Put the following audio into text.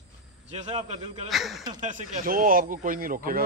जैसे आपका दिल करे वैसे क्या जो आपको कोई नहीं रोकेगा।